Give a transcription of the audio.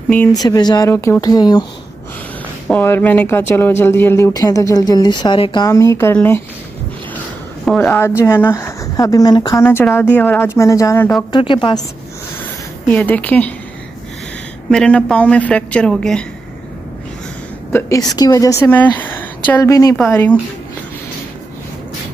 नींद से बेजार होके उठ गई हूँ और मैंने कहा चलो जल्दी जल्दी उठें तो जल्दी जल्दी सारे काम ही कर लें। और आज जो है ना अभी मैंने खाना चढ़ा दिया और आज मैंने जाना डॉक्टर के पास। ये देखें मेरे ना पाँव में फ्रैक्चर हो गया, तो इसकी वजह से मैं चल भी नहीं पा रही हूँ।